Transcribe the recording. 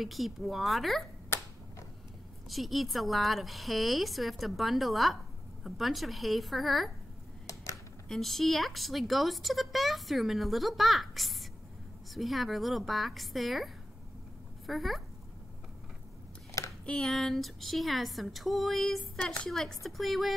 We keep water. She eats a lot of hay, so we have to bundle up a bunch of hay for her. And she actually goes to the bathroom in a little box. So we have her little box there for her. And she has some toys that she likes to play with.